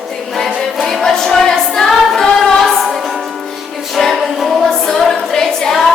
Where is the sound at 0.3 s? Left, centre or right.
Centre.